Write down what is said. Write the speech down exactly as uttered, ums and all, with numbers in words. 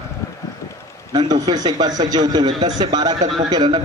नंदू फिर से एक बार सज्ज होते हुए दस से बारह कदमों के रनअप।